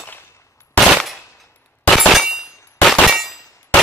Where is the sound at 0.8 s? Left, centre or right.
Centre.